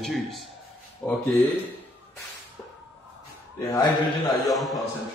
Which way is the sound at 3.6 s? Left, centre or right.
Centre.